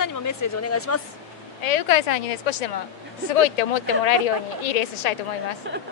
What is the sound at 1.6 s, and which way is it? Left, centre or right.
A woman's voice, left.